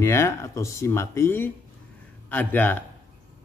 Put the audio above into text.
Atau si mati, ada.